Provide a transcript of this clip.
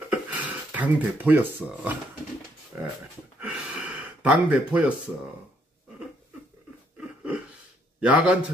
당대포였어. 예. 당대포였어. 야간.